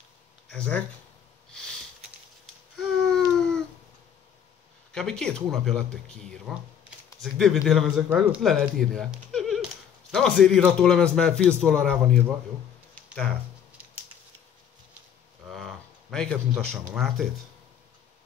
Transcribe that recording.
Ezek kb. 2 hónapja lettek kiírva. Ezek DVD lemezek, vágod? Le lehet írni rá. Nem azért írható lemez, mert filctollal rá van írva, jó? Tehát. Melyiket mutassam, a Mátét?